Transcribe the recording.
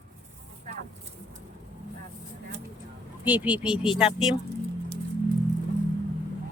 พี่ พี่ พี่ พี่ ทับทิม